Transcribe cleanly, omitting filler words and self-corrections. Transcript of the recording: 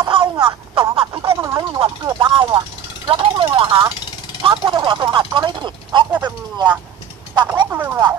ใช่ไงสมบัติที่พวกมึงไม่มีวันที่จะได้ไงแล้วพวกมึงล่ะคะถ้ากูจะหวงสมบัติก็ไม่ผิดเพราะกูเป็นเมีย แต่พวกมึงอ่ะ